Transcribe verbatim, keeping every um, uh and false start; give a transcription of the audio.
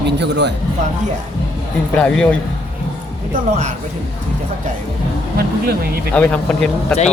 วินช่วยกูด้วย ความเหี้ย กินกระดาษวิดีโออยู่ มึงต้องลองอ่านไปถึงถึงจะเข้าใจเว้ย มันทุกเรื่องในนี้เป็น เอาไปทำคอนเทนต์ตัดต่อ